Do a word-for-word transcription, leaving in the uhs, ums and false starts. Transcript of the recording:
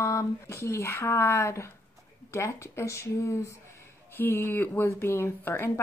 He had debt issues. He was being threatened by